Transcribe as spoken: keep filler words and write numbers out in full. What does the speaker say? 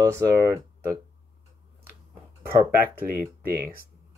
Those are the perfectly things.